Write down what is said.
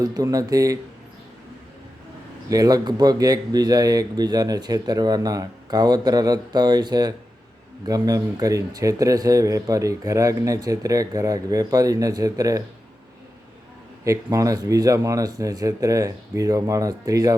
મળતું નથી. એટલે લગભગ એકબીજા એકબીજાને છેતરવાના કાવતરા રચતા હોય છે. ગમે એમ કરીને છેતરે છે. વેપારી ઘરાકને છેતરે, ઘરાક વેપારીને છેતરે, એક માણસ બીજા માણસને છેતરે, બીજો માણસ ત્રીજા.